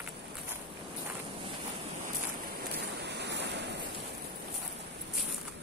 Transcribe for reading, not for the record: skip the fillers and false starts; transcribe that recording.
(no speech)